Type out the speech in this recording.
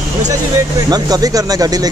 Ma'am कभी करना है गाड़ी।